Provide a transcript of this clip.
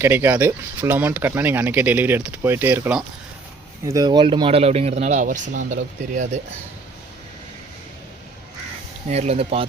கிடைக்காது. Full amount கட்டினா நீங்கள் அன்றைக்கே டெலிவரி எடுத்துகிட்டு போயிட்டே இருக்கலாம். இது ஓல்டு மாடல் அப்படிங்கிறதுனால ஹவர்ஸ்லாம் அந்தளவுக்கு தெரியாது. நேரில் வந்து பார்த்து.